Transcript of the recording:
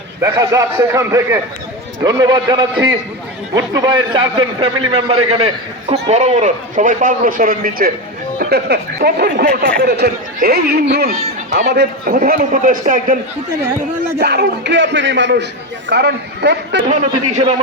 দেখা যাক সেখান থেকে। ধন্যবাদ জানাচ্ছি ভুট্টু ভাইয়ের চারজন ফ্যামিলি মেম্বার এখানে খুব বড় বড়, সবাই 5 বছরের নিচে। প্রথম গোলটা করেছেন এই ইমরুল, আমাদের প্রধান উপদেষ্টা, একজন দারুণ ক্রীড়াপ্রেমী মানুষ, কারণ প্রত্যেক প্রধান অতিথি হিসেবে।